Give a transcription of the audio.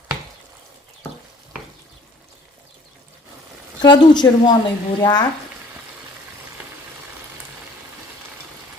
Кладу червоний буряк.